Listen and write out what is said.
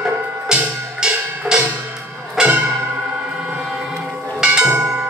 (no speech)